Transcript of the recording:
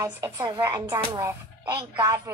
It's over and done with. Thank God for.